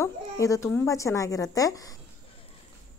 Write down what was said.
ಇದು ತುಂಬ ಚೆನ್ನಾಗಿರುತ್ತೆ.